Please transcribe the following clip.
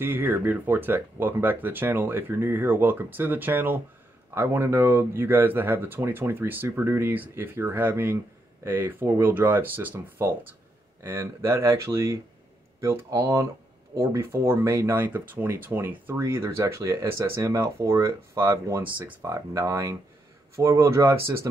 Here, Bearded 4 Tech. Welcome back to the channel. If you're new here, welcome to the channel. I want to know, you guys that have the 2023 Super Duties, if you're having a four-wheel drive system fault. And that actually built on or before May 9th of 2023. There's actually a SSM out for it, 51659. Four-wheel drive system.